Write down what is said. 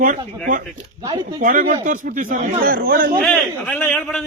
ಕೊರೆಗಳು ತೋರ್ಸ್ಬಿಡ್ತೀವಿ sir. ಅವೆಲ್ಲ ಹೇಳ್ಬೇಡ.